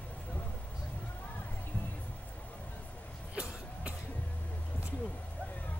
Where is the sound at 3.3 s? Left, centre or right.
Right.